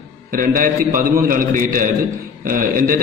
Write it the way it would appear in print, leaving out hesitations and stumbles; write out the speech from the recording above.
2013-ലാണ് create ആയത്. എന്റെ.